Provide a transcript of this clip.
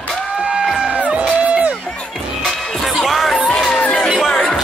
Is it worth? Is it worth?